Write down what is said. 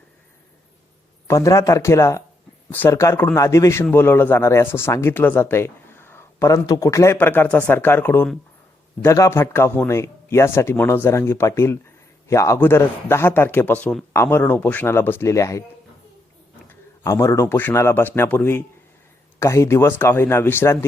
15 तारखेला सरकारकडून अधिवेशन बोलवलं जाणार आहे असं सांगितलं जात आहे, परंतु कुठल्याही प्रकारचा सरकारकडून दगाफटका होऊ नये यासाठी मनोज जरांगे पाटील हे अगोदरच 10 तारखेपासून आमरण उपोषणाला बसलेले आहेत. आमरण उपोषणाला बसण्यापूर्वी काही दिवस का होईना विश्रांती.